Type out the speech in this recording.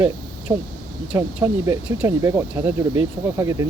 총 2,200, 7,200억 자사주를 매입 소각하게.